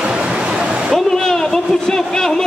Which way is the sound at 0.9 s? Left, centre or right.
Centre.